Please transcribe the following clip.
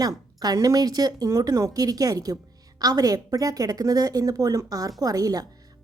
കണ്ണുമേഴിച്ച് ഇങ്ങോട്ട് നോക്കിയിരിക്കുകയായിരിക്കും. അവരെപ്പോഴാ കിടക്കുന്നത് എന്ന് പോലും ആർക്കും അറിയില്ല.